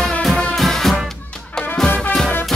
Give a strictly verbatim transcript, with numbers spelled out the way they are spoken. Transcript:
(no speech)